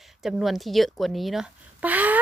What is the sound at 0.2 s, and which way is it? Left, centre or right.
A woman's voice, centre.